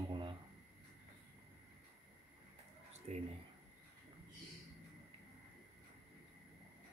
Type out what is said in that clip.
Mula seperti ini.